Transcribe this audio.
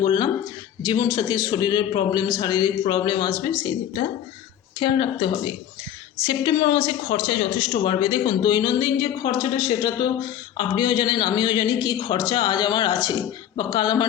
বললাম, জীবনসাথীর শরীরের প্রবলেম, শারীরিক প্রবলেম আসবে, সেই দিকটা খেয়াল রাখতে হবে। সেপ্টেম্বর মাসে খরচা যথেষ্ট বাড়বে। দেখুন, দৈনন্দিন যে খরচাটা সেটা তো আপনিও জানেন, আমিও জানি কী খরচা আজ আমার আছে বা কাল আমার।